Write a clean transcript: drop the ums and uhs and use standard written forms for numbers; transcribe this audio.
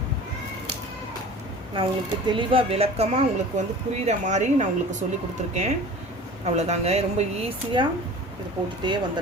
நான் உங்களுக்கு தெளிவாக விளக்கமாக உங்களுக்கு வந்து புரிகிற மாதிரி நான் உங்களுக்கு சொல்லி கொடுத்துருக்கேன். அவ்வளோதாங்க, ரொம்ப ஈஸியாக இது போட்டுகிட்டே வந்துடலாம்.